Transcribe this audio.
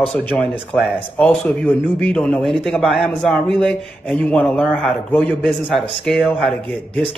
Also join this class. Also, if you're a newbie, don't know anything about Amazon Relay, and you want to learn how to grow your business, how to scale, how to get discounts.